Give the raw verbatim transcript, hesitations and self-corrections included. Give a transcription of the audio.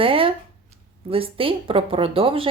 Це листи про продовження.